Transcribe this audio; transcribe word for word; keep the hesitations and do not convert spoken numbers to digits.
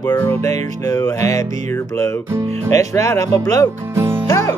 World, there's no happier bloke. That's right, I'm a bloke. Ho!